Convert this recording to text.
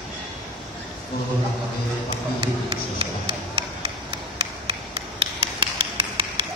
Puro lang kami pagpili ng sosyal.